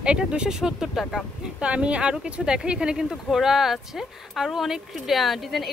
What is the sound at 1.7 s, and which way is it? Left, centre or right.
Speech, centre.